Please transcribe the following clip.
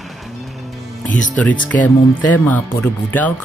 Historické Monte má podobu dálkového.